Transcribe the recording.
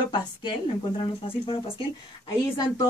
Pasquel, lo encuentran más fácil, Foro Pasquel. Ahí están todos.